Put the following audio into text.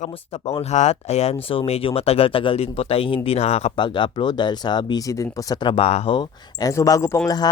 Kamusta po ang lahat? Ayan, so medyo matagal-tagal din po tayo hindi nakakapag-upload dahil sa busy din po sa trabaho. Ayan, so bago po ang lahat,